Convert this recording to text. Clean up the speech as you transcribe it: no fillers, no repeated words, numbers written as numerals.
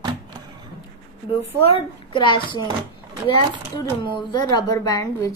Before crashing, we have to remove the rubber band which